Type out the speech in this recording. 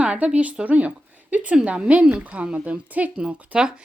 Bunlarda bir sorun yok. Ütümden memnun kalmadığım tek nokta.